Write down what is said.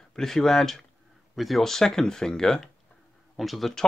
But if you add with your second finger onto the top